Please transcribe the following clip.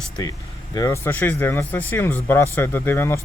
96, 97, збрасує до 90.